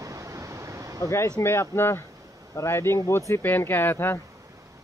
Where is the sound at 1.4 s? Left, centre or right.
Left.